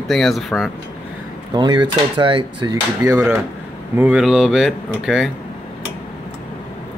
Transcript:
Thing as the front. Don't leave it so tight so you could be able to move it a little bit, okay?